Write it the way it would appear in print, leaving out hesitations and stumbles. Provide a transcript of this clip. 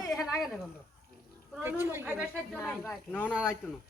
হ্যাঁ লাগে না গন্ধ। না না, রাইতো না।